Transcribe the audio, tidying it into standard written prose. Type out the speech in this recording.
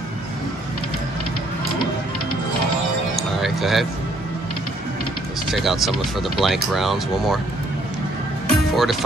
All right, go ahead. Let's check out some for the blank rounds. One more. 4 to